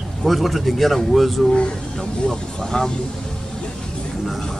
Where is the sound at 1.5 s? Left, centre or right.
Left.